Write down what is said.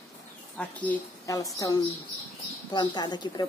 Aqui elas estão plantadas aqui para eu